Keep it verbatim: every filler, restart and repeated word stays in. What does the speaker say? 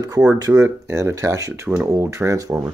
Cord to it and attached it to an old transformer.